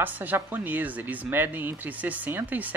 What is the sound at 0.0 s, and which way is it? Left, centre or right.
Speech, centre.